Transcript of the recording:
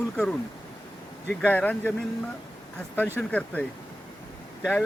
करून जी गायरान जमीन हस्तांतरण करतंय त्या.